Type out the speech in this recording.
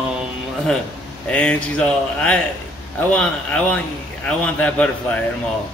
And she's all, I want that butterfly. And I'm all,